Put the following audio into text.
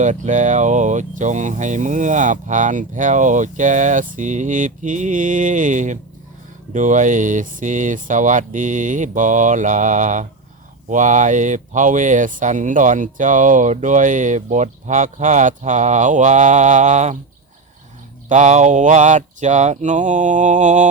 ดแล้วจงให้เมื่อผ่านแผ้วแก่สีพี ด้วยสีสวัสดีบอลา ไหวพระเวสสันดรเจ้าด้วยบทพระคาถาวา ตาวัจจโน